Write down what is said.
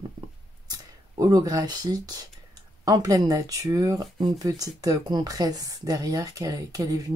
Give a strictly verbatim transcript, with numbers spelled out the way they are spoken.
holographique en pleine nature, une petite compresse derrière qu'elle qu'elle est venue.